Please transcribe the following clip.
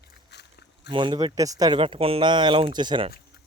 మందు పెట్టేసి తడి పెట్టకుండా ఇలా ఉంచేసానండి.